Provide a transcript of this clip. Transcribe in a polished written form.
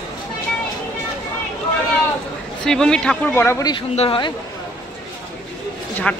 শ্রীভূমির ঠাকুর বরাবরই সুন্দর হয়। ঝাড়।